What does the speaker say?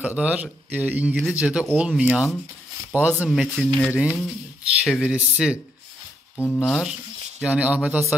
Kadar İngilizce'de olmayan bazı metinlerin çevirisi bunlar. Yani Ahmet Hasan.